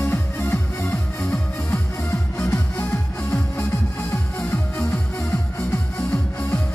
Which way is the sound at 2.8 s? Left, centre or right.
Left.